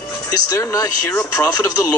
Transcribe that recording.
Is there not here a prophet of the Lord?